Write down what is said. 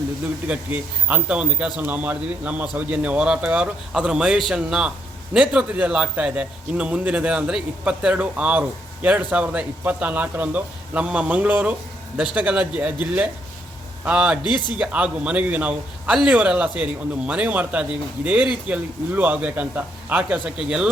ದುಡ್ಡು ಕಟ್ಟಿ ಅಂಥ ಒಂದು ಕೆಲಸ ನಾವು ಮಾಡಿದ್ವಿ. ನಮ್ಮ ಸೌಜನ್ಯ ಹೋರಾಟಗಾರರು ಅದರ ಮಹೇಶನ್ನ ನೇತೃತ್ವದಲ್ಲಿ ಆಗ್ತಾ ಇದೆ. ಇನ್ನು ಮುಂದಿನ ದಿನ ಅಂದರೆ 22/6/2024ರಂದು ನಮ್ಮ ಮಂಗಳೂರು ದಕ್ಷಿಣ ಕನ್ನಡ ಜಿಲ್ಲೆ DCಗೆ ಹಾಗೂ ಮನವಿಗೆ ನಾವು ಅಲ್ಲಿಯವರೆಲ್ಲ ಸೇರಿ ಒಂದು ಮನವಿ ಮಾಡ್ತಾ ಇದ್ದೀವಿ. ಇದೇ ರೀತಿಯಲ್ಲಿ ಇಲ್ಲೂ ಆಗಬೇಕಂತ ಆ ಕೆಲಸಕ್ಕೆ ಎಲ್ಲ.